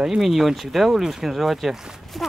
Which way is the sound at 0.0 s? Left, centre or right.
Centre.